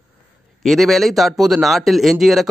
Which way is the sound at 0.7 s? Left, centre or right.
Centre.